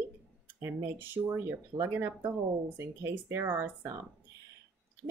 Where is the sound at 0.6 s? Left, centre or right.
Right.